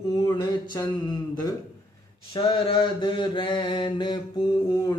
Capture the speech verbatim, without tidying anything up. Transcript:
Chand Sharad Rain पूर्ण।